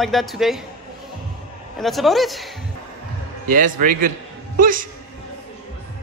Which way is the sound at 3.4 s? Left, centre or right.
Right.